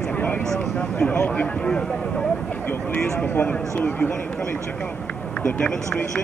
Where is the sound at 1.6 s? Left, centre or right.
Centre.